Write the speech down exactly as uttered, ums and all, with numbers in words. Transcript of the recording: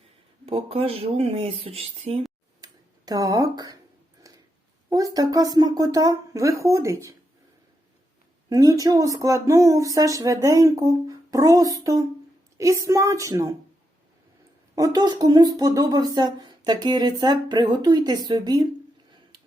Покажу мисочці. Так, ось така смакота виходить. Нічого складного, все швиденько, просто і смачно. Отож, кому сподобався такий рецепт, приготуйте собі.